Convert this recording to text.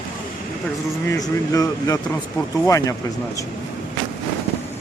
Я так зрозумію, що він для транспортування призначений.